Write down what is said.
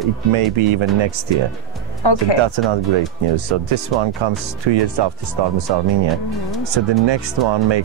It may be even next year. Okay. So that's another great news. So this one comes 2 years after Starmus Armenia. So the next one may